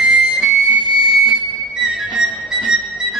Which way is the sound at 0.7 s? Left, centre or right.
Right.